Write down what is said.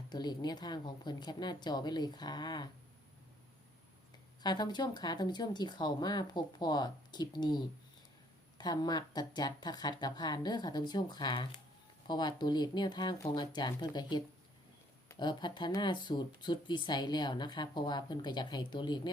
ตัวเลขแนวทางของเพิ่นแคปหน้าจอไว้เลยค่ะ ค่ะท่านผู้ชมค่ะท่านผู้ชมที่เข้ามาพบพ้อคลิปนี้ ถ้ามักกะจัดถ้าขัดกะผ่านเด้อค่ะท่านผู้ชมค่ะ เพราะว่าตัวเลขแนวทางของอาจารย์เพิ่นก็เฮ็ดพัฒนาสูตรสุดวิสัยแล้วนะคะ เพราะว่าเพิ่นก็อยากให้ตัวเลขแนว